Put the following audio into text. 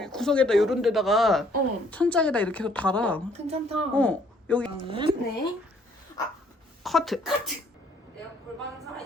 구석에다 요런 데다가 어. 천장에다 이렇게 해서 달아. 괜찮다. 어, 여기 네. 커트. 내가 골반 살아.